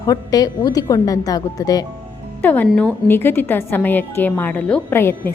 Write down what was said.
ಹೊಟ್ಟೆ ಊದಿಕೊಂಡಂತಾಗುತ್ತದೆ. ಊಟವನ್ನು ನಿಗದಿತ ಸಮಯಕ್ಕೆ ಮಾಡಲು ಪ್ರಯತ್ನಿಸಿ.